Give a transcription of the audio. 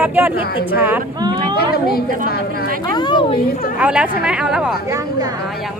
ยอดฮิตติดชาร์ต ก็จะมีเป็นบางรายที่ช่วงนี้ เอาแล้วใช่ไหมเอาแล้วเหรอ ยังจ้ะ อ๋อยัง